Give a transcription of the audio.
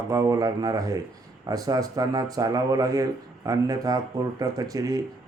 वागावं लागणार आहे. असं असताना चालावं लागेल, अन्यथा कोर्ट कचेरी.